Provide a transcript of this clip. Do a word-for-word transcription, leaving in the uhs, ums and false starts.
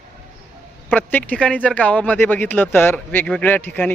प्रत्येक ठिकाणी जर गावामध्ये बघितलं तर वेगवेगळ्या ठिकाणी.